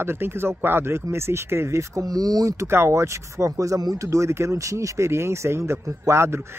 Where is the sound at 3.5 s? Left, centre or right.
Right.